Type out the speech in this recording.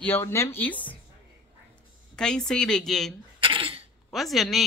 Your name is? Can you say it again? What's your name?